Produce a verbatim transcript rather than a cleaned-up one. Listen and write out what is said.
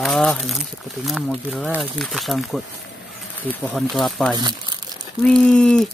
Ah, ini sepertinya mobil lagi tersangkut di pohon kelapa ini. Wih.